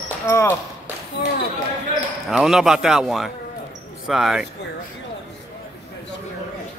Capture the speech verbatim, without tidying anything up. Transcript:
Oh. I don't know about that one. Sorry.